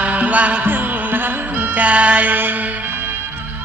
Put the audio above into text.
หวังถึงน้ำใจ